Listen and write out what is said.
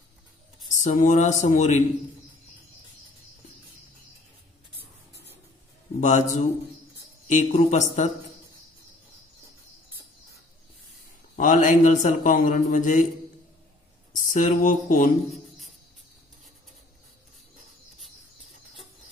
समोरासमोरील बाजू एकरूप असतात. All angles are congruent म्हणजे सर्व कोन.